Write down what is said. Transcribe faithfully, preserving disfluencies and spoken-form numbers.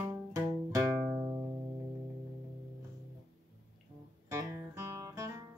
(no speech)